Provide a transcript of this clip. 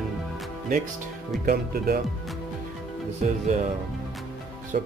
Next we come to this is so.